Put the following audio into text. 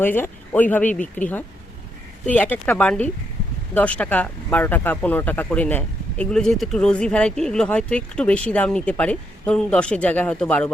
হয়ে যায়, ওইভাবেই বিক্রি হয়। তো এই এক একটা বান্ডিল 10 টাকা, 12 টাকা, 15 টাকা করে নেয়। এগুলো যেহেতু একটু রোজি ভ্যারাইটি, এগুলো হয়তো একটু বেশি দাম নিতে পারে, ধরুন 10-এর জায়গায় হয়তো 12।